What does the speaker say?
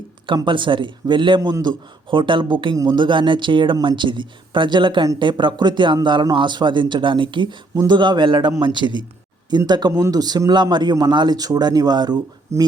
Compulsory. వెళ్ళే ముందు hotel booking ముందుగానే చేయడం మంచిది. ప్రజల కంటే ప్రకృతి అందాలను ఆస్వాదించడానికి ముందుగా వెళ్ళడం మంచిది. ఇంతకుముందు సిమ్లా మరియు మనాలి చూడని వారు మీ.